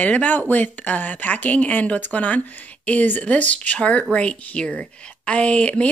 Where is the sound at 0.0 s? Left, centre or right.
Left.